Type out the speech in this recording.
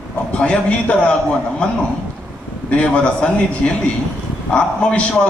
ಭಯಭೀತರಾಗುವ ನಮ್ಮನ್ನು ದೇವರ ಸನ್ನಿಧಿಯಲ್ಲಿ ಆತ್ಮವಿಶ್ವಾಸ.